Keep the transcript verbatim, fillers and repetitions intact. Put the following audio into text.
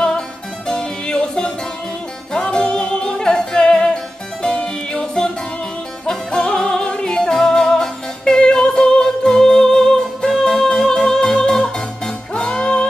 Io son tutta amore e fe, io son tutta carità, io son tutta.